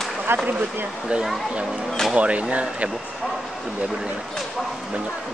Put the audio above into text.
Atributnya. Enggak, yang mohorenya heboh, lebih heboh dari yang lain. Banyak.